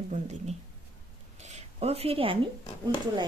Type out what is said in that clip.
बुनिदिने। अब फेरि हामी उल्टोलाई।